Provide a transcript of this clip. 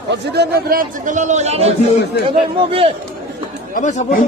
ꯄ꯭ꯔꯁꯤꯗꯦꯟꯠ ꯕꯤꯔꯥꯟ ꯆꯤꯡꯈꯠꯍꯜꯂꯣ, ꯌꯥꯔꯦ꯫ ꯀꯩꯅꯣ ꯏꯃꯣꯕꯤ꯫ ꯑꯃ ꯁꯞꯄꯣꯔꯠ꯫